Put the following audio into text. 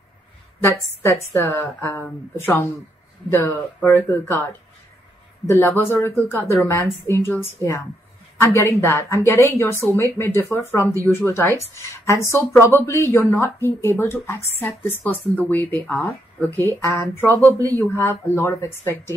That's the from the oracle card, the Lovers Oracle card, the Romance Angels. Yeah, I'm getting that. I'm getting your soulmate may differ from the usual types. And so probably you're not being able to accept this person the way they are. Okay. And probably you have a lot of expectations.